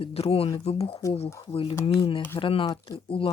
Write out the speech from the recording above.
Дрони, вибухову хвилю, міни, гранати, уламки.